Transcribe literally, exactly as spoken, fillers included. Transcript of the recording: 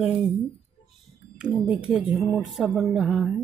गए हैं। ये देखिए झुरमुट सा बन रहा है।